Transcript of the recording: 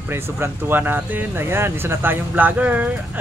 Sobrang tuwa natin. Ayan, isa na tayong vlogger.